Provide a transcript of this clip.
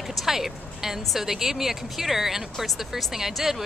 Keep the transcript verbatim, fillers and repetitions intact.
Could type. And so they gave me a computer, and of course the first thing I did was